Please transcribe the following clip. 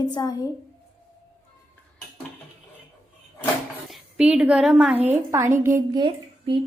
आहे. पीठ गरम आहे, पाणी घेत घेत पीठ.